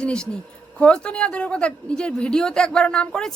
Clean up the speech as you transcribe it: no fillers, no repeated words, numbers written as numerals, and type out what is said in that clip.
নিসনি, খোঁজ তো নেওয়া দূরের কথা, নিজের ভিডিওতে একবারও নাম করেছিস?